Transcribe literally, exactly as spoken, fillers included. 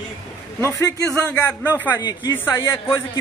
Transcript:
Não fique zangado não, Farinha, que isso aí é coisa que